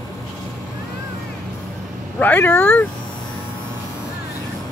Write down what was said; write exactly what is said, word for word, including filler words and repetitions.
Ryder!